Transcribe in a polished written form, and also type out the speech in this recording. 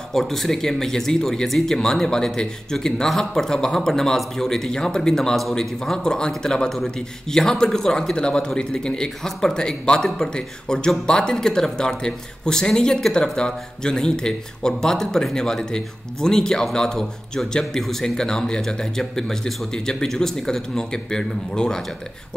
और दूसरे कैंप में यजीद और यजीद के मानने वाले थे जो कि नाहक पर था, वहाँ पर नमाज भी हो रही थी, यहाँ पर भी नमाज हो रही थी, वहाँ कुरान की तिलावत हो रही थी, यहाँ पर भी कुरान की तिलावत हो रही थी, लेकिन एक हक पर था, एक बातिल पर थे। और जो बातिल के तरफदार थे, हुसैनियत के तरफदार जो नहीं थे और बातिल पर रहने वाले थे, उन्हीं की औलाद हो जो जब भी हुसैन का नाम लिया जाता है, जब भी मजलिस होती है, जब भी जुलूस निकलता है, तुम लोगों के पेट में मरोड़ आ जाता है।